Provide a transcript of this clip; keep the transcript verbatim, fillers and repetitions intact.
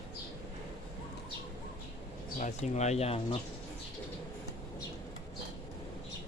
หลายสิ่งหลายอย่างเนาะ.